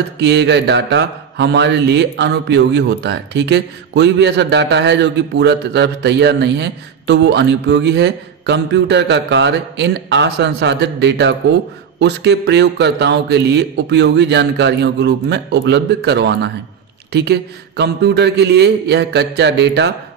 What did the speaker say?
किए गए डाटा हमारे लिए अनुपयोगी होता है। ठीक है, कोई भी ऐसा डाटा है जो कि पूरा तरह से तैयार नहीं है तो वो अनुपयोगी है। कंप्यूटर का कार्य इन असंसाधित डेटा को उसके प्रयोगकर्ताओं के लिए उपयोगी जानकारियों के रूप में उपलब्ध करवाना है। ठीक है, कंप्यूटर के लिए यह कच्चा डेटा।